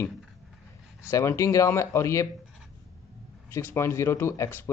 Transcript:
17 ग्राम है और ये 6.02 एक्सपोनेंट।